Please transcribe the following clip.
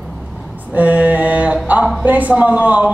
A prensa manual.